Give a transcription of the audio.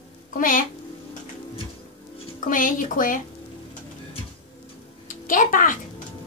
Come here. Come here, you queer. Get back.